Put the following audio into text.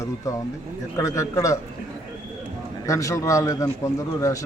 జరుగుతూ ఉంది. ఎక్కడికక్కడ పెన్షన్ రాలేదని కొందరు, రేషన్.